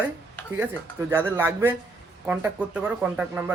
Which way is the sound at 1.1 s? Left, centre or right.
Centre.